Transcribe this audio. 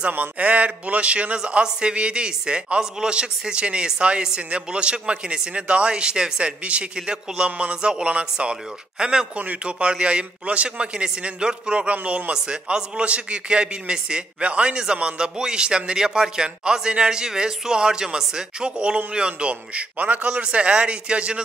Zaman eğer bulaşığınız az seviyede ise az bulaşık seçeneği sayesinde bulaşık makinesini daha işlevsel bir şekilde kullanmanıza olanak sağlıyor. Hemen konuyu toparlayayım. Bulaşık makinesinin 4 programlı olması, az bulaşık yıkayabilmesi ve aynı zamanda bu işlemleri yaparken az enerji ve su harcaması çok olumlu yönde olmuş. Bana kalırsa eğer ihtiyacınız